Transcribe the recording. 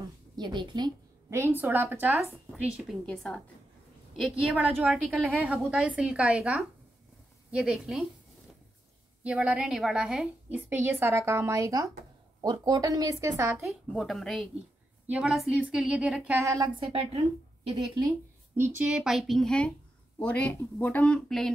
ये देख लें, range 1650 free shipping के साथ। एक ये वाला जो आर्टिकल है हबुताई सिल्क आएगा, ये देख लें, ये वाला रहने वाला है, इस पे ये सारा काम आएगा और कॉटन में इसके साथ बॉटम रहेगी। ये वाला स्लीव्स के लिए दे रखा है अलग से पैटर्न, ये देख लें, नीचे पाइपिंग है और बॉटम प्लेन।